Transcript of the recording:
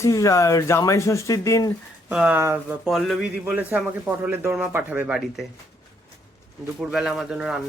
আর জামাই ষষ্ঠীর দিন পল্লবী দি বলেছে আমাকে পটলের দোরমা পাঠাবে বাড়িতে, দুপুরবেলা আমার জন্য রান্না।